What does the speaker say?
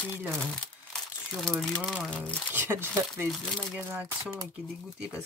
Pile sur Lyon, qui a déjà fait deux magasins Action et qui est dégoûté parce